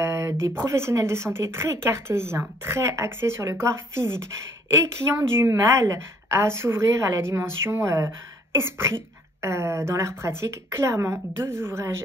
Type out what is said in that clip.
Des professionnels de santé très cartésiens, très axés sur le corps physique et qui ont du mal à s'ouvrir à la dimension esprit dans leur pratique. Clairement, deux ouvrages.